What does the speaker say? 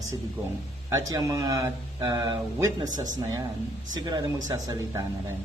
Si Digong. At yung mga witnesses na yan, sigurado magsasalita na rin.